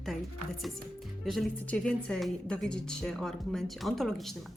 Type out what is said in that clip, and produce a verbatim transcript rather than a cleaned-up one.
tej decyzji. Jeżeli chcecie więcej dowiedzieć się o argumencie ontologicznym,